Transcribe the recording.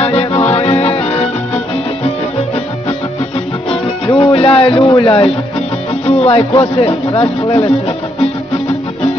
Moje. Ljuljaj, ljuljaj, čuvaj kose, rasplele se.